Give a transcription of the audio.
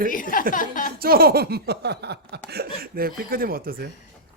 좀. 네, 핑크님 어떠세요?